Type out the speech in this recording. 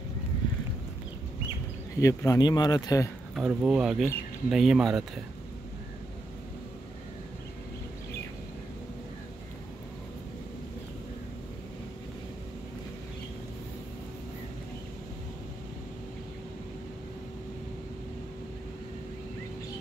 ये पुरानी इमारत है और वो आगे नई इमारत है।